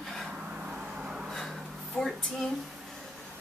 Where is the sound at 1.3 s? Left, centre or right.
Centre.